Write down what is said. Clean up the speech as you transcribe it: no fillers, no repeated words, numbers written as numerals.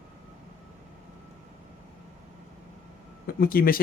เมื่อกี้ไม่ใช่